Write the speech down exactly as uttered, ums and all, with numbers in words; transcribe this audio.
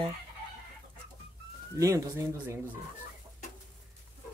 Lindos, lindos, lindos, lindos.